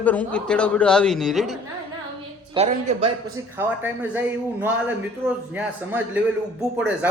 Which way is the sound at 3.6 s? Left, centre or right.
Centre.